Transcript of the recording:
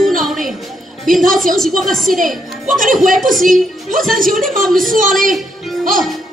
闹呢？面头前是我较实的，我共你回不是，好亲像你嘛毋煞呢。好。